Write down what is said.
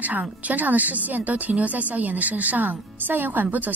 场，全场的视线都停留在萧炎的身上。萧炎缓步走。